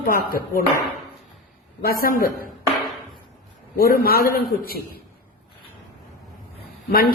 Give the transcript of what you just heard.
பாக்கு 1, வசம்பு, ஒரு மாதுளங்குச்சி, மஞ்சள்.